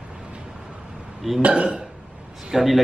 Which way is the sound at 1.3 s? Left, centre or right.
Centre.